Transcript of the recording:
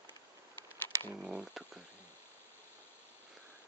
È molto carino.